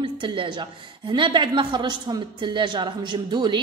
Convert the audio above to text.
للثلاجه. هنا بعد ما خرجتهم من الثلاجة راهم جمدولي.